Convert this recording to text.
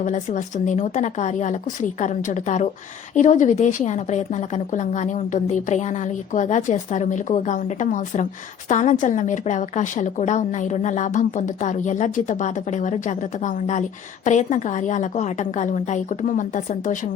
వలసి వస్తుంది. నూతన కార్యాలకు శ్రీకారం చుడతారు. ఈ రోజు విదేశీయాన ప్రయత్నాలకు అనుకూలంగానే ఉంటుంది. ప్రయాణాలు ఎక్కువగా చేస్తారు. మెలకువగా ఉండటం అవసరం. స్థానచలనం ఏర్పడే అవకాశాలు కూడా ఉన్నాయి. రుణ లాభం పొందుతారు. ఎలర్జీతో బాధపడేవారు జాగ్రత్తగా ఉండాలి. ప్రయత్న కార్యాలకు ఆటంకాలు ఉంటాయి. కుటుంబం అంతా సంతోషంగా.